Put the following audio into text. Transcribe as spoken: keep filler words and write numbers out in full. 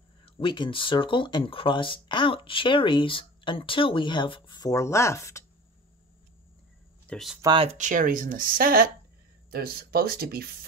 We can circle and cross out cherries until we have four left. There's five cherries in the set. There's supposed to be